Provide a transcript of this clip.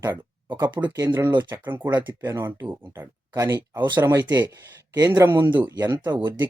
ఒకప్పుడు కేంద్రంలో చక్రం కూడా తిప్పాను అంటూ ఉంటాడు. కానీ అవసరమైతే కేంద్రం ముందు ఎంత ఒద్దిక.